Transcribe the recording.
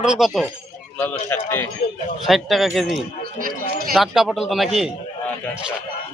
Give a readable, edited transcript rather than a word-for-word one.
পটল কত? 60 টাকা কেজি। টাটকা পটল তো নাকি?